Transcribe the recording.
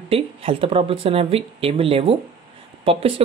Health problems అనేవి ఏమీ లేవు. పప్పీస్.